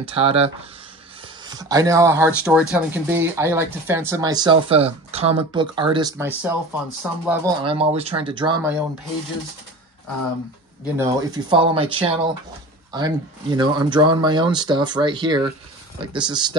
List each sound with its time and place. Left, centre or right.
0.0 s speech: centre
1.5 s speech: centre
11.0 s speech: centre